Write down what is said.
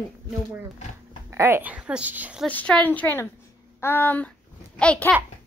No worm. All right, let's try and train him. Hey, cat.